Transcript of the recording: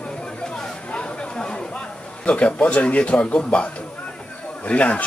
Che appoggia indietro a Gobbato, rilancio.